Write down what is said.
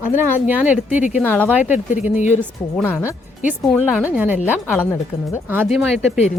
അതിന് ഞാൻ എടുത്തിരിക്കുന്ന അളവായിട്ട് എടുത്തിരിക്കുന്ന ഈ ഒരു സ്പൂണാണ്. ഈ സ്പൂണിലാണ് ഞാൻ എല്ലാം അളന്നെടുക്കുന്നത്. ആദ്യമായിട്ട്.